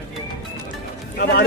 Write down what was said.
अब।